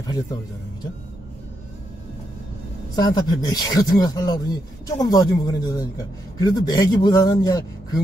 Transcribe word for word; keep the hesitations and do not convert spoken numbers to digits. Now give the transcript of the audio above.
팔렸다고 그러잖아요. 그죠? 산타페 메기 같은 거 살라고 그러니 조금 더 주면 그런 사니까 그래도 메기보다는 그냥 그.